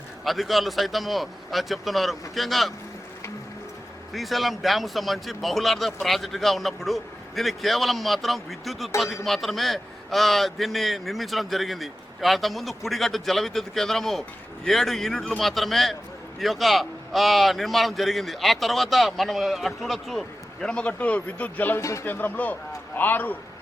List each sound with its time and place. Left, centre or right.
0.3 s a man's voice: centre
4.1 s a man's voice: centre; by 21.8 s left
21.8 s speech: left
22.0 s speech: left